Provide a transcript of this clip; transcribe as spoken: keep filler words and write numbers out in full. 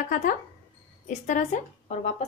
रखा था इस तरह से, और वापस।